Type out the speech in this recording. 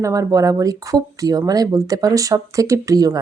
আমার বরাবরই খুব প্রিয়, মানে বলতে পারো সব থেকে প্রিয় গান।